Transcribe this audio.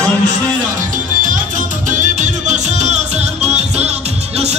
Alqışlayıram. Dünya tanıdı birbaşa Azərbaycan.